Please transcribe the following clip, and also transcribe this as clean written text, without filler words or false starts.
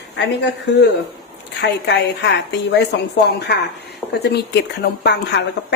อันนี้ก็คือไข่ไก่ค่ะ ตีไว้2ฟองค่ะ ก็จะมีเกล็ดขนมปังค่ะ แล้วก็แป้ง